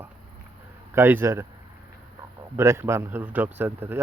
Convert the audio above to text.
Kaiser, Brechman w Job Center.